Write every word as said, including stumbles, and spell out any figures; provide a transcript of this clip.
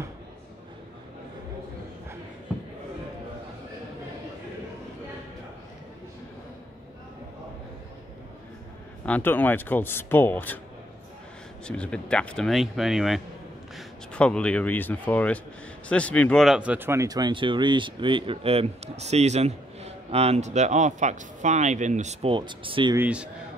I don't know why it's called Sport. Seems a bit daft to me, but anyway, there's probably a reason for it. So this has been brought up for the twenty twenty-two re re, um, season, and there are in fact five in the Sport series.